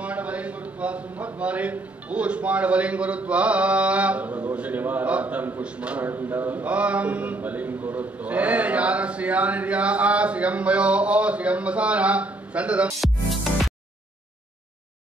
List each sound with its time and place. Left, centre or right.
0.0 s a man's voice: centre
13.0 s music: centre